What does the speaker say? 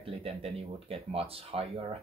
Them, then you would get much higher.